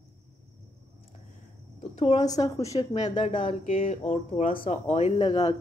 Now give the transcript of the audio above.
तो थोड़ा सा खुश्क मैदा डाल के और थोड़ा सा ऑयल लगा।